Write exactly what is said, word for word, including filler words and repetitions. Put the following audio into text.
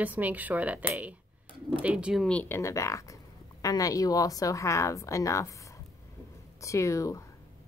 Just make sure that they, they do meet in the back and that you also have enough to